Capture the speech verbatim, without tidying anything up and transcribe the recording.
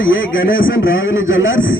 A Ganesan, Ragini jewellers.